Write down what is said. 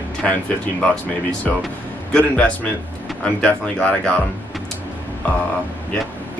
10, 15 bucks maybe, so good investment. I'm definitely glad I got them. Yeah.